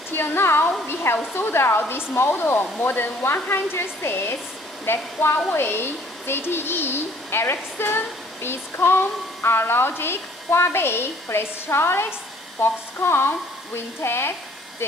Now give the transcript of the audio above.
Till now, we have sold out this model more than 100 sets like Huawei, ZTE, Ericsson, Biscom, Arlogic, Huawei, Flextronics, Foxconn, Wintech,